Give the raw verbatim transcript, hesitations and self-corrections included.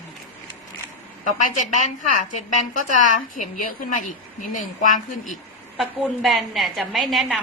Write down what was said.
ต่อไปเจ็ดแบนค่ะเจ็ดแบนก็จะเข็มเยอะขึ้นมาอีกนิดหนึ่งกว้างขึ้นอีก ตระกูลแบนเนี่ยจะไม่แนะนำ